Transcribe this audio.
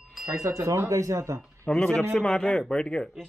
कैसा चलता? साउंड कैसे आता? हम लोग जब से मार रहे हैं बैठ के।